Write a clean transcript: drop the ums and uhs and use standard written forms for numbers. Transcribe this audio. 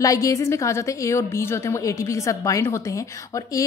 ligases में कहा जाता है ए और बी जो होते हैं वो एटीपी के साथ बाइंड होते हैं और ए